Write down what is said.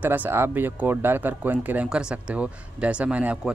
तरह से आप भी ये कोड डालकर कॉइन क्लेम कर सकते हो, जैसा मैंने आपको।